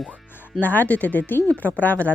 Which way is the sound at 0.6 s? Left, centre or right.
Left.